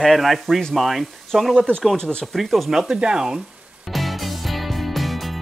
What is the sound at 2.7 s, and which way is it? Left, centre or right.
Speech, centre.